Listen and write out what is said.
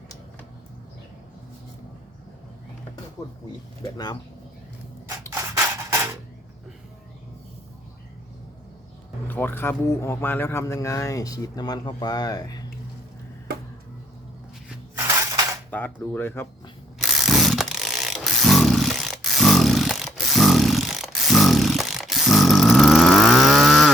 เครื่องพ่นปุ๋ยแบบน้ำ ถอดคาบูออกมาแล้วทำยังไง ฉีดน้ำมันเข้าไป ตัดดูเลยครับ